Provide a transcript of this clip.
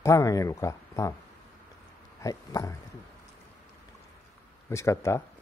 パンあげるか、パン。はい、パンあげる。美味しかった？